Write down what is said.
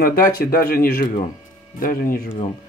На даче даже не живем. Даже не живем.